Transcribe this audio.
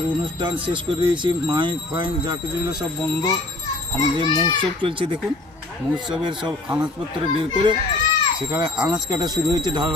অনুষ্ঠান শেষ করে দিয়েছি, মাইক ফাইক যা কিছু ছিল সব বন্ধ। আমাদের মহোৎসব চলছে, দেখুন মহোৎসবের সব আনাজপত্র বের করে সেখানে আনাজ কাটা শুরু হয়েছে। ঢাল।